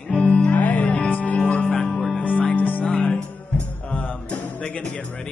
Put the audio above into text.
You can see forward, backward, and side to side. They're going to get ready.